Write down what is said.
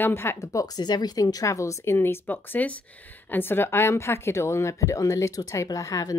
Unpack the boxes, everything travels in these boxes, and sort of I unpack it all and I put it on the little table I have, and